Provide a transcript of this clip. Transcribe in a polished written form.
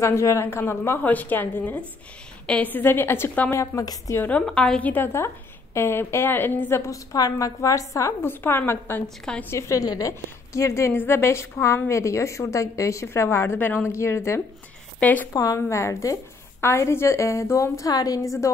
Kazancı Ören kanalıma hoş geldiniz. Size bir açıklama yapmak istiyorum. Algida'da eğer elinizde buz parmak varsa buz parmaktan çıkan şifreleri girdiğinizde 5 puan veriyor. Şurada şifre vardı, ben onu girdim. 5 puan verdi. Ayrıca doğum tarihinizi